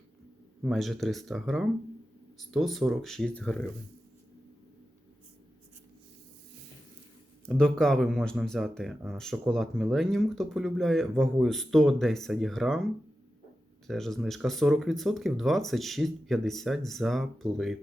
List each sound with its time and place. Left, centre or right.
0.6 s speech: centre
7.4 s speech: centre